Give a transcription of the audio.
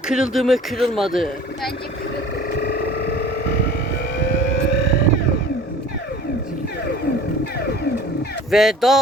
Kırıldı mı kırılmadı. Bence kırıldı. Ve daha.